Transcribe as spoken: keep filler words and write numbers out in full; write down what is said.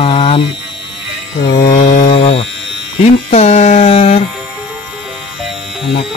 Tuh, pinter. Anak.